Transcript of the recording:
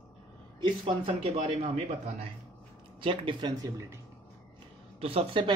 इस फंक्शन के बारे में हमें बताना है, चेक डिफरेंशिएबिलिटी। तो सबसे पहले।